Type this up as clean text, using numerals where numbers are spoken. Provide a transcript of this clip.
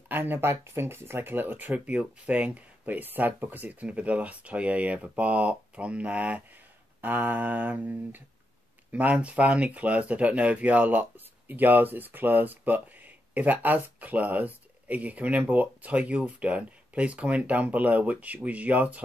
And a bad thing because it's like a little tribute thing, but it's sad because it's going to be the last toy I ever bought from there. And mine's finally closed. I don't know if yours is closed, but if it has closed, if you can remember what toy you've done, please comment down below which was your toy.